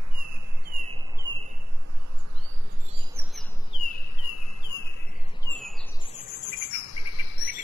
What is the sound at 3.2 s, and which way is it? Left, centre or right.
Bird, centre.